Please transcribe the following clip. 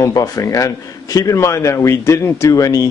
Buffing. And keep in mind that we didn't do any